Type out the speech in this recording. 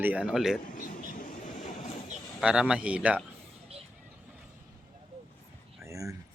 Lian ulit para mahila. Ayan.